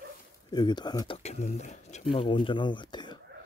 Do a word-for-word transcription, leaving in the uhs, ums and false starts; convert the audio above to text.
여기도 하나 더 캤는데 천마가 온전한 것 같아요.